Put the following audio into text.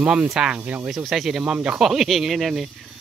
ม่อมสร้างพี่น้องเอ้ย สงสัยสิได้ม่อมเจ้าของเองเลยแนวนี้